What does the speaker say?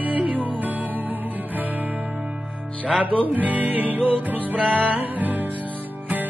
Já dormi em outros braços.